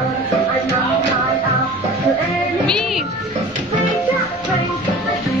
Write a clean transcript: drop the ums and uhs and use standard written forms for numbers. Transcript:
Me.